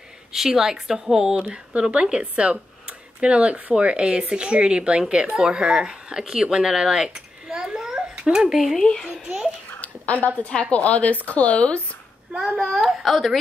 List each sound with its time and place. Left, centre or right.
0.3 s speech: centre
1.5 s speech: right
8.7 s a child's voice: centre
9.8 s a sound: left
10.5 s speech: left
12.8 s a woman's voice: centre